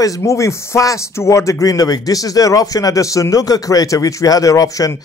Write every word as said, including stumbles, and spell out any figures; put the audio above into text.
Is moving fast toward the Grindavik. This is the eruption at the Sundhnúka crater, which we had eruption.